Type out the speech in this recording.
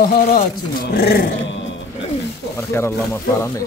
بهارات. الخير اللهم فرامي.